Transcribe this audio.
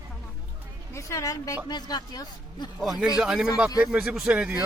Ne söylerim? Bekmez katıyoruz. Oh ne güzel, annemin bak pekmezi bu sene diyor.